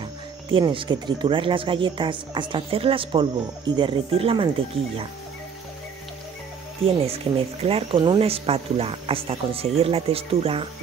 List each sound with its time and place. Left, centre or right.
0.5 s speech: centre
7.1 s speech: centre